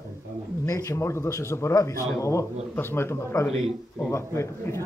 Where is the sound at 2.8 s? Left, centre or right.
Left.